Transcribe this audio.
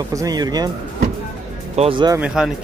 9000 yurgan, toza mexanik.